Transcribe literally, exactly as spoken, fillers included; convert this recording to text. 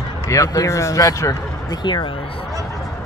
Yep, there's a stretcher. The heroes.